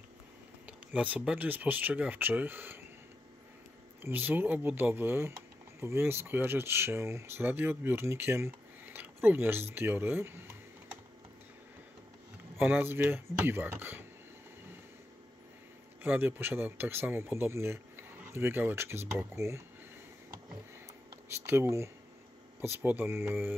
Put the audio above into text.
Dla co bardziej spostrzegawczych, wzór obudowy powinien skojarzyć się z radioodbiornikiem również z Diory o nazwie Biwak. Radio posiada tak samo podobnie dwie gałeczki z boku. Z tyłu pod spodem.